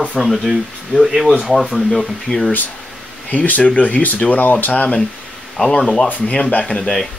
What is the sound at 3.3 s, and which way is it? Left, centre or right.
Speech, left.